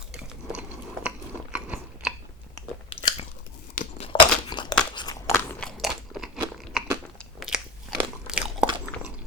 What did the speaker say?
(no speech)